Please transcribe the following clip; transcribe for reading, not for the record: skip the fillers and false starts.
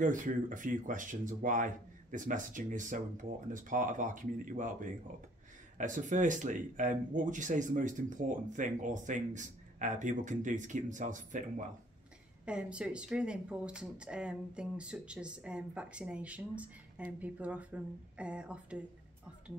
Go through a few questions of why this messaging is so important as part of our community wellbeing hub. So firstly, what would you say is the most important thing or things people can do to keep themselves fit and well? So it's really important, things such as vaccinations. People are often